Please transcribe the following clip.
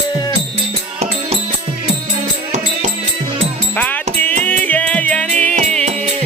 Karthikeyani.